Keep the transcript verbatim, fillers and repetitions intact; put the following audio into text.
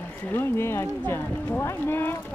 すごいね、あっちゃん。怖いね。